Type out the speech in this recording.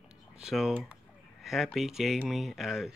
So, happy gaming.